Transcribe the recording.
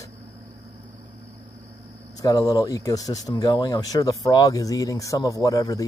It's got a little ecosystem going. I'm sure the frog is eating some of whatever the